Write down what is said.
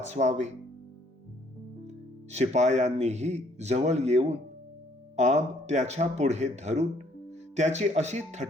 वाचवावे. शिपायांनीही जवळ येऊन आंब त्याच्या पुढे धरून त्याची अशी.